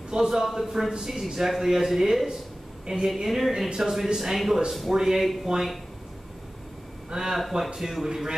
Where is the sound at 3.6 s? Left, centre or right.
Centre.